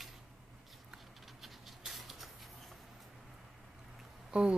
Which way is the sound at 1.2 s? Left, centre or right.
Centre.